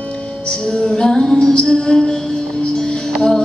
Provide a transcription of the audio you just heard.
Surrounds us.